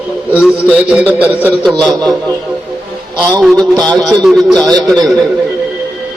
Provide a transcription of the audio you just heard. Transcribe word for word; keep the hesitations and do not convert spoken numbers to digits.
സ്റ്റേഷന്റെ പരിസരത്തുള്ള ആ ഒരു താഴ്ചയിലൊരു ചായക്കടയുണ്ട്.